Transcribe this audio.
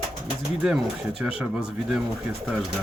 I z Widymów się cieszę, bo z Widymów jest też.